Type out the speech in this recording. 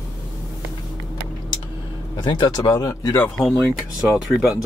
I think that's about it. You'd have HomeLink, so 3 buttons.